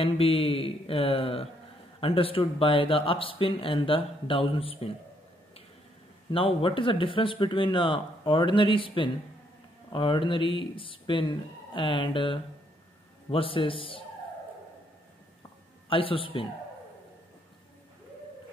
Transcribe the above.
Can be understood by the upspin and the downspin. Now, what is the difference between ordinary spin and versus isospin?